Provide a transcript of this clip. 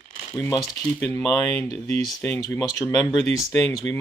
We must keep in mind these things. We must remember these things. We